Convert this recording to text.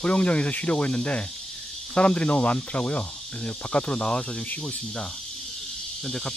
호룡정에서 쉬려고 했는데 사람들이 너무 많더라고요. 그래서 바깥으로 나와서 지금 쉬고 있습니다. 그런데